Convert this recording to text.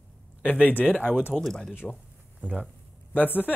If they did, I would totally buy digital. Okay. That's the thing.